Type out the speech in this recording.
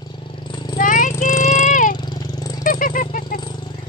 Sarky!